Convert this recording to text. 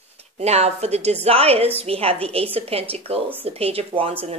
Now, for the desires, we have the Ace of Pentacles, the Page of Wands, and the